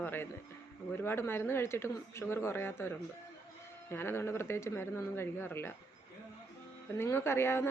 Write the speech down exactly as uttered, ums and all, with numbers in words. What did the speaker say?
പറയുന്നത്. ഒരുപാട് മരുന്ന് കഴിച്ചിട്ടും ഷുഗർ കുറയാത്തവരുണ്ട്. ഞാനതുകൊണ്ട് പ്രത്യേകിച്ച് മരുന്നൊന്നും കഴിക്കാറില്ല. അപ്പം നിങ്ങൾക്കറിയാവുന്ന.